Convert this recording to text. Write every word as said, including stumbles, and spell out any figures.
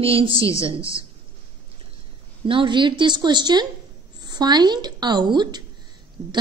Main seasons. Now read this question. Find out.